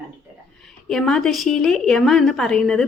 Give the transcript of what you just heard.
യമാദശിയിലെ യമ എന്ന് പറയുന്നത്